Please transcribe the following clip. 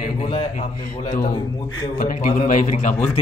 बोला है, आपने बोला है तो तभी मूतते हुए पता है टीपन भाई फिर क्या बोलते।